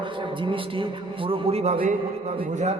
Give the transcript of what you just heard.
জিনিসটি পুরোপুরিভাবে বোঝা।